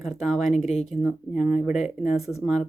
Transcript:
കർത്താവ് അനുഗ്രഹിക്കുന്നു. ഞങ്ങൾ ഇവിടെ നഴ്സസ്മാർ.